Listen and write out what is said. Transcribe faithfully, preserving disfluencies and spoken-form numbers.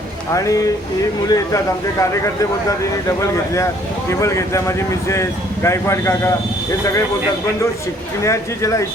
आणि ही मुले येतात, आमचे कार्यकर्ते बोलतात, हिने डबल घेतल्या, केबल घेतल्या, माझी मिसेस, गायकवाड काका, हे सगळे बोलतात. पण जो शिकण्याची ज्याला.